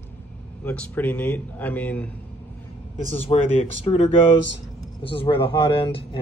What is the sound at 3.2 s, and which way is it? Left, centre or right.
Speech, left.